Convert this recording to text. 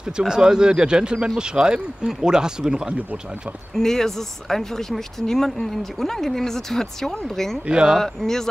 Beziehungsweise der Gentleman muss schreiben? Oder hast du genug Angebote einfach? Nee, es ist einfach, ich möchte niemanden in die unangenehme Situation bringen, mir